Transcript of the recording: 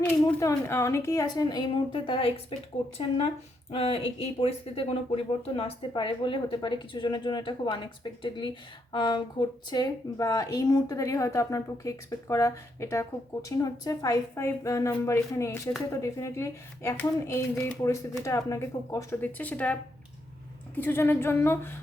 এই মুহূর্তে অনেকেই আছেন, এই মুহূর্তে তারা এক্সপেক্ট করছেন না এই পরিস্থিতিতে কোনো পরিবর্তন আসতে পারে বলে। হতে পারে কিছু জনের জন্য এটা খুব আনএক্সপেক্টেডলি ঘটছে, বা এই মুহূর্তে দাঁড়িয়ে হয়তো আপনার পক্ষে এক্সপেক্ট করা এটা খুব কঠিন হচ্ছে। 55 নাম্বার এখানে এসেছে, তো ডেফিনেটলি এখন এই যে পরিস্থিতিটা আপনাকে খুব কষ্ট দিচ্ছে সেটা কিছু জনের জন্য।